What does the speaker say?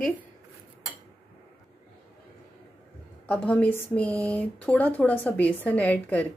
अब हम इसमें थोड़ा थोड़ा सा बेसन ऐड कर।